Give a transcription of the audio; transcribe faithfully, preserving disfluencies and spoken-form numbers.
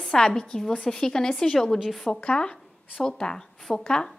Sabe que você fica nesse jogo de focar, soltar, focar,